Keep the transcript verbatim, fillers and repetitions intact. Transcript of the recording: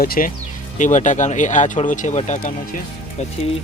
છે એ બટાકાનો, એ આ છોડવો છે બટાકાનો છે. પછી.